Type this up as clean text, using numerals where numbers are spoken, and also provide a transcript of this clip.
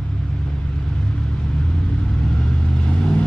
(no speech)